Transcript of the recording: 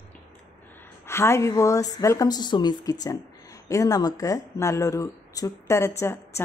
Hi viewers, welcome to Sumi's kitchen. ഇന്ന് നമുക്ക് നല്ലൊരു ചുട്ടരച്ച